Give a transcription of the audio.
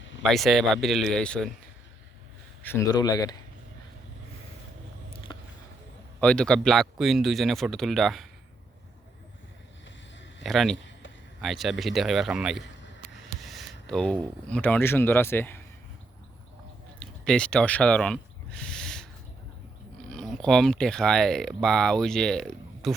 ভাইসাবে ভাবিরে লই আইছইন, সুন্দরও লাগে। ওই দেখউক্কা ব্ল্যাক কুইন দুইজনে ফটো তুলরা। দেখরানি? আচ্ছা, বেশি দেখাইবার কাম নাই। তো মোটামুটি সুন্দর আছে, প্লেসটা অসাধারণ। কম টেকায় বা ওই যে